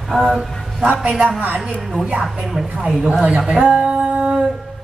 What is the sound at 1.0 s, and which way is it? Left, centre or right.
Speech, right.